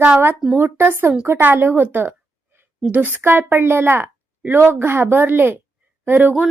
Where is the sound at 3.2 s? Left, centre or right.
Right.